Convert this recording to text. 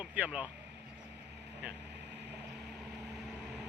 เตี้ยมเรา เนี่ย